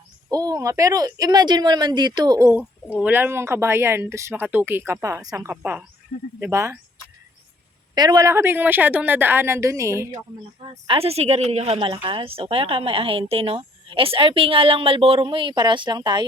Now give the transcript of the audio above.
Oo nga, pero imagine mo naman dito, oh, wala namang kabayan, tapos makatuki ka pa, saan ka pa, 'di ba? Pero wala kaming masyadong nadaanan dun eh. Sigarilyo ako malakas. Ah, sa sigarilyo ka malakas. O kaya ka may ahente, no? SRP nga lang Marlboro mo eh, parehas lang tayo.